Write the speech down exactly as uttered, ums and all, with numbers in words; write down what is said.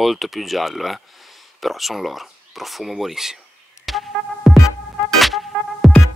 Molto più giallo, eh? Però sono loro, profumo buonissimo.